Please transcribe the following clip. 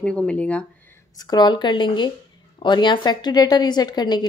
को मिलेगा। स्क्रॉल कर लेंगे और यहाँ factory data reset करने के